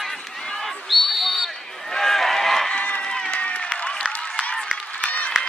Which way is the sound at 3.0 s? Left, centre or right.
Centre.